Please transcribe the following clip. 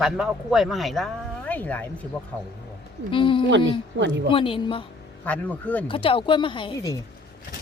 ฝันว่าเอากล้วยมาให้หลายหลายมันสิบ่เข้าบ่ งวดนี้งวดนี้บ่ งวดนี้เห็นบ่ ฝันเมื่อคืน เขาจะเอากล้วยมาให้ นี่ดิ